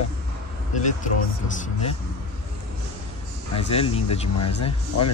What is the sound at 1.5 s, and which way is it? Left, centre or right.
Speech, centre.